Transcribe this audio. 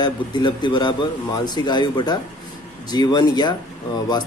बुद्धिलब्धि बराबर मानसिक आयु बटा जीवन या वास्तविक।